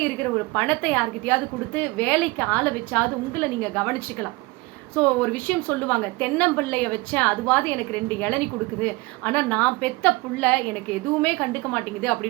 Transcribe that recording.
இருக்கிற ஒரு பணத்தை யார்கிட்டயாவது கொடுத்து வேலைக்கு ஆளை வச்சாவது உங்களை நீங்கள் கவனிச்சுக்கலாம். ஸோ ஒரு விஷயம் சொல்லுவாங்க, தென்னம்பிள்ளைய வச்சேன் அதுவாது எனக்கு 2 இளநி கொடுக்குது, ஆனால் நான் பெத்த புள்ள எனக்கு எதுவுமே கண்டுக்க மாட்டேங்குது அப்படின்னு.